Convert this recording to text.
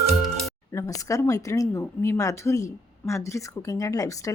नमस्कार मैत्रिणींनो, मी Madhuri, Madhuri's cooking and lifestyle.